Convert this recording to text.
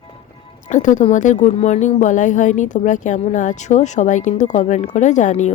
তো তোমাদের good morning বলাই হয়নি, তোমরা কেমন আছো সবাই কিন্তু কমেন্ট করে জানিও।